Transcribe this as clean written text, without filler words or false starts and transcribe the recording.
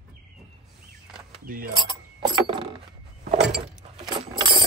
The